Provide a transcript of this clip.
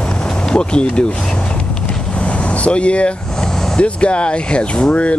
What can you do? So yeah, this guy has really